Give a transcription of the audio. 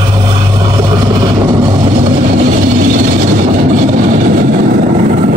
(no speech)